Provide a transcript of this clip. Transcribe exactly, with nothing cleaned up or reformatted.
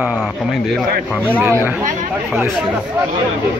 Com a mãe dele, com a mãe dele, né? Faleceu.